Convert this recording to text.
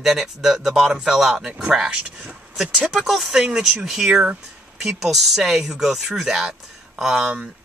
Then the bottom fell out and it crashed. The typical thing that you hear people say who go through that,